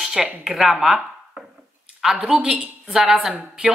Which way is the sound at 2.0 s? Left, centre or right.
Centre.